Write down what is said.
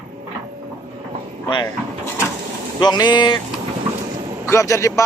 แหม ช่วงนี้เกือบ 70 บา